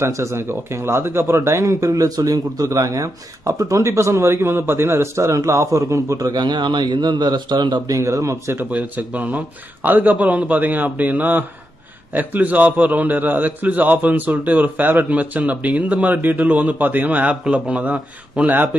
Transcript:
டிரான்சாக்ஷனுக்கு, ஓகேங்களா? அதுக்கப்புறம் dining privilege சொல்லியும் கொடுத்துருக்காங்க. அப் டு 20% வரைக்கும் வந்து பார்த்தீங்கன்னா ரெஸ்டாரண்ட்ல ஆஃபர் இருக்குன்னு போட்டிருக்காங்க. ஆனால் எந்தெந்த ரெஸ்டாரண்ட் அப்படிங்கிறத வெப்சைட்டை போய் செக் பண்ணணும். அதுக்கப்புறம் வந்து பார்த்தீங்க அப்படின்னா exclusive offer round, exclusive ஆஃபர்னு சொல்லிட்டு ஒரு ஃபேவரட் மெர்ச்சன்ட் அப்படி இந்த மாதிரி டீட்டெயில் வந்து பார்த்தீங்கன்னா ஆப்குள்ளே போனால் தான் ஒன்று ஆப்.